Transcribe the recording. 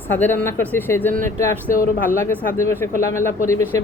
ছাদে রান্না করছি সেই জন্য একটু আসছে, ওরও ভালো লাগে ছাদে বসে খোলামেলা পরিবেশে।